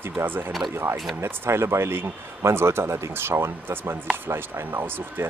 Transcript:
Diverse Händler ihre eigenen Netzteile beilegen. Man sollte allerdings schauen, dass man sich vielleicht einen aussucht, der